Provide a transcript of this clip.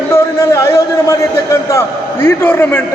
ಇಂಡೋರಿನಲ್ಲಿ ಆಯೋಜನೆ ಮಾಡಿರ್ತಕ್ಕಂಥ ಈ ಟೂರ್ನಮೆಂಟ್.